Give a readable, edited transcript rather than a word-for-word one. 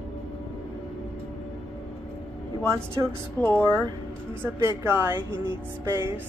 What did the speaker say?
He wants to explore. He's a big guy. He needs space.